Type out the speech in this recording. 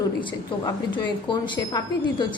છે. તો આપણે જો એ કોન શેપ આપી દીધો છે.